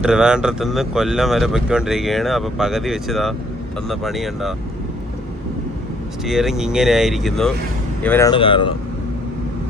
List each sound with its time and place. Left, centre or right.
0.0 s speech: centre
6.2 s speech: centre